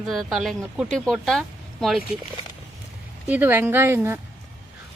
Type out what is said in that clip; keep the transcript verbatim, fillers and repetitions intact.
தலைங்க குட்டி போட்டால் முளைக்கி. இது வெங்காயங்க.